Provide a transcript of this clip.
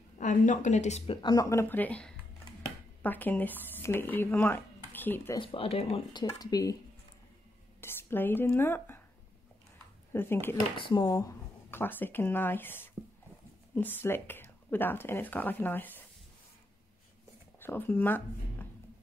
I'm not going to put it back in this sleeve. I might keep this, but I don't want it to be displayed in that. I think it looks more classic and nice and slick without it, and it's got like a nice sort of matte.